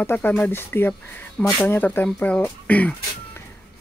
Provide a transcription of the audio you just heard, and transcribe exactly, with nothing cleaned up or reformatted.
Mata karena di setiap matanya tertempel.